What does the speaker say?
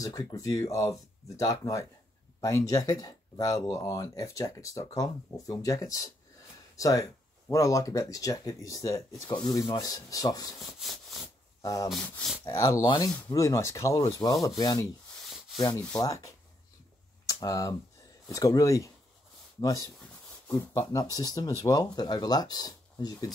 Is a quick review of the Dark Knight Bane jacket, available on fjackets.com or Film Jackets. So what I like about this jacket is that it's got really nice soft outer lining, really nice color as well, a brownie black. It's got really nice good button-up system as well that overlaps, as you can